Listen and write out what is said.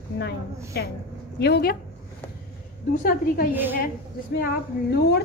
9, 10, ये हो गया। दूसरा तरीका ये है जिसमें आप लोअर